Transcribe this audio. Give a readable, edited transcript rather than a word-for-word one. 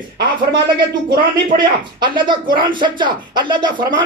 آپ فرمان لگے، توں قرآن نہیں پڑھیا؟ اللہ دا قرآن سچا، اللہ دا فرمان۔